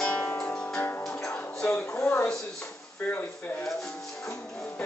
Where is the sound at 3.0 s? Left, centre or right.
Left.